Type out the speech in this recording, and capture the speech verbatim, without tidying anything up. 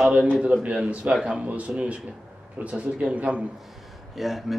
Starter ind i det, der bliver en svær kamp mod Sønderjyske. Kan du tage os lidt igennem kampen? Ja, men.